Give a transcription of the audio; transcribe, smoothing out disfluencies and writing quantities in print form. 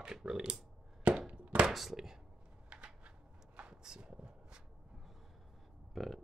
It really nicely. Let's see how. But